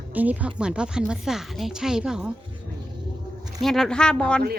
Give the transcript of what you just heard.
ไอ้นี่พ่อเหมือนพ่อพันธุ์วัดสาเลยใช่เปล่า เนี่ยเราถ้าบอล